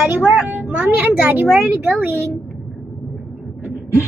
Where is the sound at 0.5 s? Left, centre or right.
Right.